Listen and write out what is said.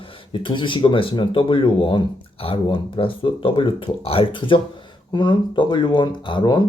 이 두 주식만 있으면 W1 R1 플러스 W2 R2죠. 그러면은 W1 R1.